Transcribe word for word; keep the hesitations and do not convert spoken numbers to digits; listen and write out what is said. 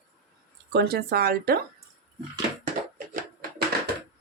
కొంచెం సాల్ట్.